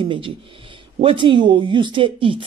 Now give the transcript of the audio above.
Meji. Wetin you go use take eat.